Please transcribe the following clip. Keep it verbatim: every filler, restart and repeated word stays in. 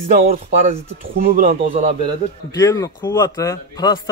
Yuzdan ortiq parazitni tuxumi bilan tozalab beradi. Belni quvvati, prostat.